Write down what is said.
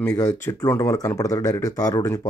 మీకు చెట్లు ఉండటం వల్ల కనపడతారు. డైరెక్ట్గా తార్ రోడ్డు నుంచి.